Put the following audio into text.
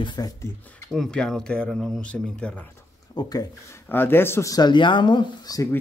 Effetti un piano terra, non un seminterrato. Ok, adesso saliamo, seguite.